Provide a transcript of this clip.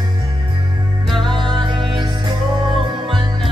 Nais kong